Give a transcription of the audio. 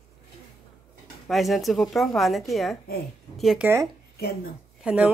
Mas antes eu vou provar, né, tia? É. Tia quer? Quer não. Quer não?